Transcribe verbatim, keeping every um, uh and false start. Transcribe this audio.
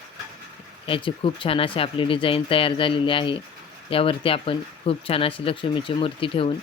याची खूप छान अशी आपली डिझाईन तयार झालेली आहे. यावरती आपण खूप छान अशी लक्ष्मीची मूर्ती ठेवून.